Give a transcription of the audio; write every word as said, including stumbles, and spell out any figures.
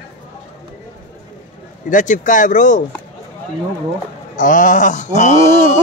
इधर चिपका है bro. No bro.